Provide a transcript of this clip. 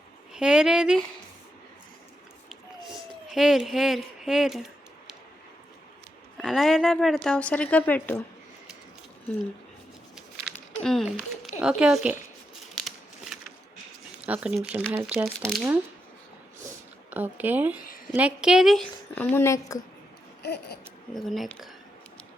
Hair ఏది? Hair hair hair అలా ఎలా పెడతావు? సరిగ్గా పెట్టు. ఓకే ఓకే, ఒక నిమిషం హెల్ప్ చేస్తాను. ఓకే, నెక్ ఏది అమ్ము? నెక్ ఇదిగో నెక్.